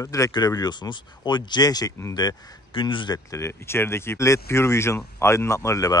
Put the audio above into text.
Direkt görebiliyorsunuz. O C şeklinde gündüz ledleri, içerideki LED Pure Vision aydınlatmalarıyla beraber.